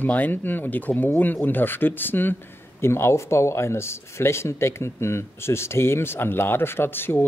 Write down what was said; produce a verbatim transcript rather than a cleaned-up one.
Gemeinden und die Kommunen unterstützen im Aufbau eines flächendeckenden Systems an Ladestationen.